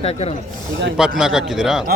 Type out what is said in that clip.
24 ಹಾಕಿದ್ದೀರಾ?